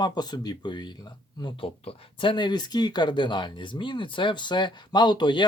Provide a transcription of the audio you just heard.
по собі повільна. Ну, тобто, це не різкі і кардинальні зміни, це все. Мало того, є.